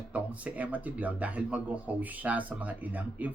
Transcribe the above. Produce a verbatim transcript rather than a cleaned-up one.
Itong si Emma Tiglao dahil mag-host siya sa mga ilang.